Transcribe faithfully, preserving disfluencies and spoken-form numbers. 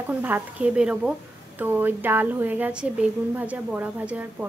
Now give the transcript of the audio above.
এখন ভাত খেয়ে বেরোবো। তো ওই ডাল হয়ে গেছে, বেগুন ভাজা, বড়া ভাজা আর।